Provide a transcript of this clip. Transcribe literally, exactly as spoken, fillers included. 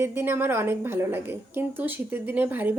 শীতের দিনে আমার অনেক ভালো লাগে, কিন্তু শীতের দিনে ভারী।